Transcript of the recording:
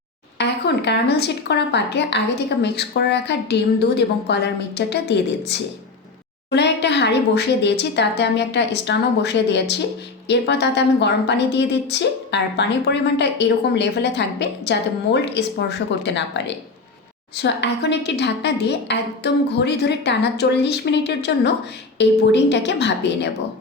এখন caramel set করা পাত্রে আগে থেকে মিক্স করে রাখা ডিম, দুধ এবং কলার মিক্সচারটা দিয়ে দিচ্ছি। চুলায় একটা হাঁড়ি বসিয়ে দিয়েছি, তাতে আমি একটা স্টানও বসিয়ে দিয়েছি। এরপর তাতে আমি গরম পানি দিয়ে দিচ্ছি, আর পানির পরিমাণটা এরকম লেভেলে থাকবে যাতে মোল্ড স্পর্শ করতে না পারে। সো এখন একটি ঢাকনা দিয়ে একদম ঘড়ি ধরে টানা 40 মিনিটের জন্য এই পুডিংটাকে ভাপিয়ে নেব।